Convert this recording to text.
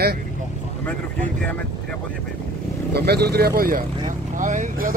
Το μέτρο βγαίνει 3 μέτρα, 3 πόδια περίπου. Το μέτρο 3 πόδια. Άρα είναι 30.